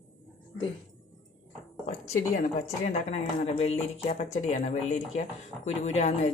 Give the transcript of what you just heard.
ഇത് പച്ചടിയാണ്. പച്ചടി ഉണ്ടാക്കണ എങ്ങനെയാണെന്ന് അറിയാം? വെള്ളിരിക്ക പച്ചടിയാണ്. വെള്ളിരിക്ക കുരുകുരാന്ന്.